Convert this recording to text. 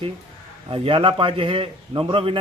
यायला पाहिजे हे नम्र विनंती.